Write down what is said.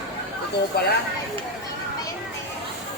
Totoo pala.